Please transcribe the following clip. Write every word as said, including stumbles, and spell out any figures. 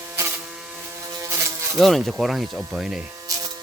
이거는 이제 고랑이 좀 보이네요.